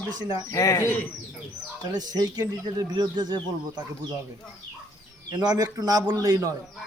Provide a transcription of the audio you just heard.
বেশি না? তাহলে সেই ক্যান্ডিডেটের বিরুদ্ধে যে বলবো তাকে বোঝাবে কেন? আমি একটু না বললেই নয়।